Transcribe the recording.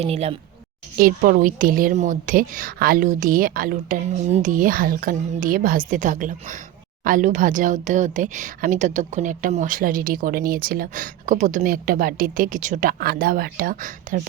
নিলাম। এরপর ওই তেলের মধ্যে আলু দিয়ে, আলুটা নুন দিয়ে, হালকা নুন দিয়ে ভাজতে থাকলাম। আলু ভাজা হতে হতে আমি ততক্ষণে একটা মশলা রেডি করে নিয়েছিলাম। প্রথমে একটা বাটিতে কিছুটা আদা বাটা, তারপর।